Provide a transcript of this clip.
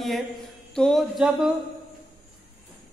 है। तो जब